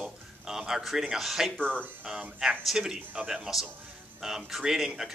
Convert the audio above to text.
Are creating a hyper activity of that muscle, creating a